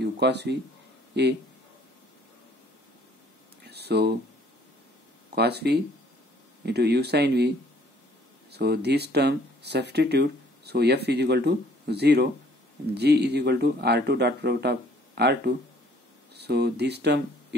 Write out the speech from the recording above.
U cos V A. So cos V into U sin V. So this term substitute, so F is equal to 0, G is equal to R2 dot product of R2. So this term.